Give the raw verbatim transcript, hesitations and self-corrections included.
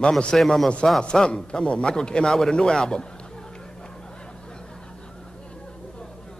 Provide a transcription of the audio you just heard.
Mama say, Mama saw, something. Come on, Michael came out with a new album.